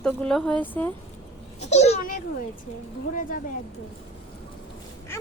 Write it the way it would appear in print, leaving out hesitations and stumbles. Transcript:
কতগুলো হয়েছে? অনেক হয়েছে, ভরে যাবে একদম।